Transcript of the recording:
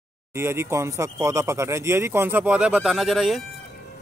जिया जी कौन सा पौधा पकड़ रहे हैं? जिया जी कौन सा पौधा है बताना जरा ये।